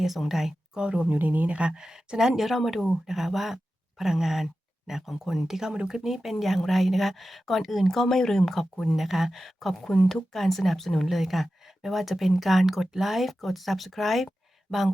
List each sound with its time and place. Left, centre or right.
0.0 s speech: centre
0.8 s speech: centre
1.0 s speech: right
1.7 s speech: centre
5.5 s speech: centre